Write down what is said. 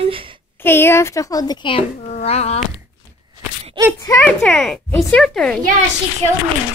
Okay, you have to hold the camera. It's her turn. It's your turn. Yeah, she killed me.